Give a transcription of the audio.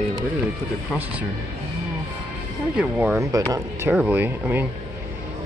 Where do they put their processor? It's gonna get warm, but not terribly. I mean,